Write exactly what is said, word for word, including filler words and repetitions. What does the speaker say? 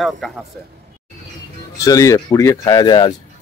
और कहाँ से। चलिए पूरी खाया जाए आज।